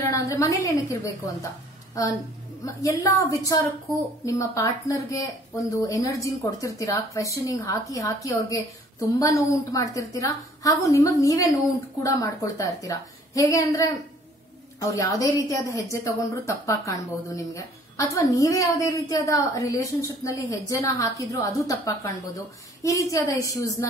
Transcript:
ಅಂದ್ರೆ ಮನೇಲಿ ಏನಕ್ಕಿರ್ಬೇಕು ಅಂತ ಎಲ್ಲಾ ವಿಚಾರಕ್ಕೂ ನಿಮ್ಮ ಪಾರ್ಟ್ನರ್ಗೆ ಒಂದು ಎನರ್ಜಿನ ಕೊಡ್ತಿರ್ತೀರಾ, ಕ್ವೆಶನಿಂಗ್ ಹಾಕಿ ಹಾಕಿ ಅವ್ರಿಗೆ ತುಂಬಾ ನೋವು ಉಂಟು ಮಾಡ್ತಿರ್ತೀರಾ, ಹಾಗೂ ನಿಮಗ್ ನೀವೇ ನೋವು ಉಂಟು ಕೂಡ ಮಾಡ್ಕೊಳ್ತಾ ಇರ್ತೀರಾ. ಹೇಗೆ ಅಂದ್ರೆ ಅವ್ರು ಯಾವುದೇ ರೀತಿಯಾದ ಹೆಜ್ಜೆ ತಗೊಂಡ್ರು ತಪ್ಪಾಗಿ ಕಾಣ್ಬಹುದು ನಿಮ್ಗೆ, ಅಥವಾ ನೀವೇ ಯಾವುದೇ ರೀತಿಯಾದ ರಿಲೇಶನ್ಶಿಪ್ ನಲ್ಲಿ ಹೆಜ್ಜೆನ ಹಾಕಿದ್ರು ಅದು ತಪ್ಪಾಗಿ ಕಾಣ್ಬೋದು. ಈ ರೀತಿಯಾದ ಇಶ್ಯೂಸ್ ನ.